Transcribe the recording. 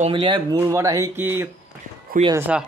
অমিলিয়াই মোৰ ৰুমত আহি কি শুই আছে চা।